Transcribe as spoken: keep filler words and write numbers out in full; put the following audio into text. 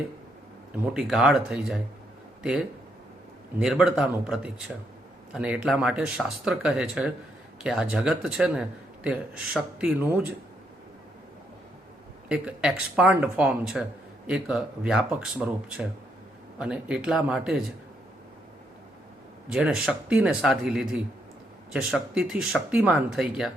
મોટી ગાઢ થઈ જાય, તે નિર્બળતાનું પ્રતીક છે. અને એટલા માટે શાસ્ત્ર કહે છે કે આ જગત છે ને તે શક્તિનું જ એક એક્સપાન્ડ ફોર્મ છે, એક વ્યાપક સ્વરૂપ છે. અને એટલા માટે જ જેણે શક્તિને સાધી લીધી, જે શક્તિથી શક્તિમાન થઈ ગયા.